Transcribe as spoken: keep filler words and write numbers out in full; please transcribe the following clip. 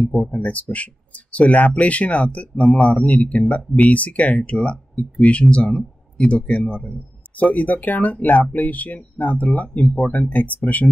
Important expression. So ലാപ്ലേഷ്യനകത്ത് നമ്മൾ അറിഞ്ഞിരിക്കേണ്ട basic ആയിട്ടുള്ള ഇക്വേഷൻസ് ആണ് ഇതൊക്കെ എന്ന് പറയുന്നത്. സോ ഇതൊക്കെയാണ് ലാപ്ലേഷ്യനകത്തുള്ള ഇമ്പോർട്ടൻറ്റ് എക്സ്പ്രഷൻ.